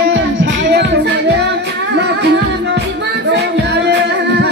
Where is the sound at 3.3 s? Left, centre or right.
Right.